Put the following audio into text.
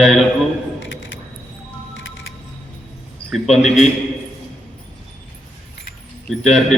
ఉపాధ్యాయులకు, సిబ్బందికి, విద్యార్థి.